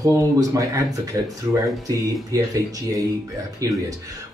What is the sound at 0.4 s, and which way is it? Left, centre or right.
Speech, right.